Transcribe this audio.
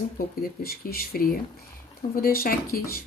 Um pouco depois que esfria. Então, vou deixar aqui.